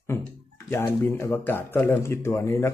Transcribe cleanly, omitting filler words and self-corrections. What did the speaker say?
ยานบินอวกาศก็เริ่มที่ตัวนี้นะ